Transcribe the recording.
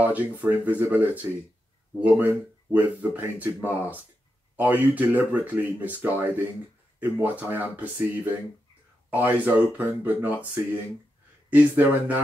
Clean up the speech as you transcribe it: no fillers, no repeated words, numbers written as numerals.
Charging for invisibility, woman with the painted mask. Are you deliberately misguiding in what I am perceiving? Eyes open but not seeing? Is there a